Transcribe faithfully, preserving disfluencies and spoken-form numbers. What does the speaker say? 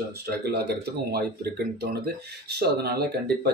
Struggle ஆகிறதுக்கும் வாய்ப்பு இருக்குன்னு தோணுது. ஸோ அதனால கண்டிப்பாக.